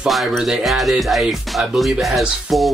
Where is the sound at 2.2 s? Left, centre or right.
Centre.